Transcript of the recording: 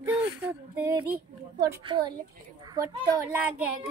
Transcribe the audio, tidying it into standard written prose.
तू सुतरी photo photo लागे।